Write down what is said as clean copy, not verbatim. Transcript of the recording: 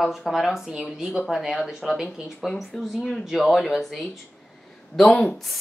Caldo de camarão assim, eu ligo a panela, deixo ela bem quente, ponho um fiozinho de óleo, azeite, dou um tss.